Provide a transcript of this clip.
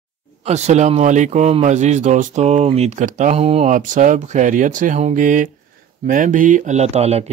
अस्सलामुअलैकुम अज़ीज़ दोस्तों, उम्मीद करता हूँ आप सब खैरियत से होंगे। मैं भी अल्लाह ताला के।